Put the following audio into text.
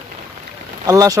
আল্লাহ।